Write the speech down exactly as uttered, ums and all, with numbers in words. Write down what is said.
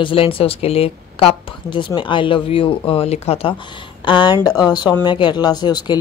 New Zealand से उसके लिए कप जिसमें I love you लिखा था, एंड सौम्या केरला से उसके।